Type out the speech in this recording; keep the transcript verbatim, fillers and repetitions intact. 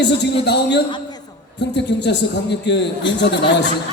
지금 나오면 평택경찰서 강력계 용사도 나와 있어요.